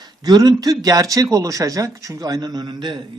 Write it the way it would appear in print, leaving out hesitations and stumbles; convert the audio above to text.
Görüntü gerçek oluşacak. Çünkü aynanın önünde.